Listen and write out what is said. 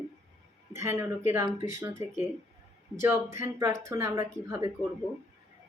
ধ্যানলোকে রামকৃষ্ণ থেকে জপ ধ্যান প্রার্থনা আমরা কিভাবে করব।